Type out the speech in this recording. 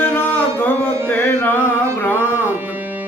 Raghav Kera ભ્રાંત.